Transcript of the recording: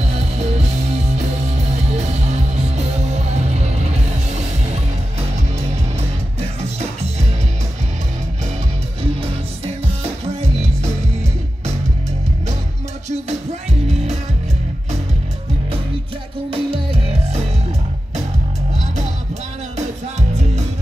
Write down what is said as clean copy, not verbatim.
You must think I'm crazy, not much of a brainiac, but don't you tackle me lazy. I got a plan of attack to.